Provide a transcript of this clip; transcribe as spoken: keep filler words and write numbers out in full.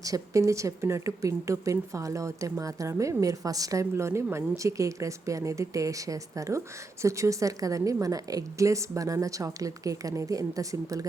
చెప్పింది చెప్పినట్టు pin to pin follow అవుతే మాత్రమే మీరు ఫస్ట్ టైంలోనే మంచి కేక్ రెసిపీ అనేది టేస్ట్ చేస్తారు. సో చూసారు కదండి, మన eggless banana chocolate cake అనేది ఎంత సింపుల్గా.